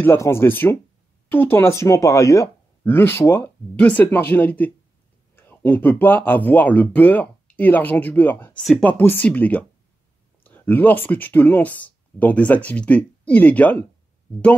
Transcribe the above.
De la transgression, tout en assumant par ailleurs le choix de cette marginalité. On ne peut pas avoir le beurre et l'argent du beurre. C'est pas possible, les gars. Lorsque tu te lances dans des activités illégales, dans